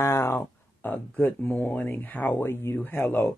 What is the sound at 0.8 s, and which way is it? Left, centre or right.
Speech, left.